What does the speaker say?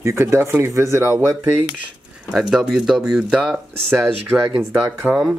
You could definitely visit our webpage at www.sasdragons.com.